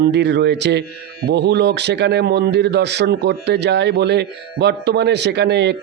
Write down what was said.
মন্দির রয়েছে। বহু লোক সেখানে মন্দির দর্শন করতে যায় বলে বর্তমানে সেখানে।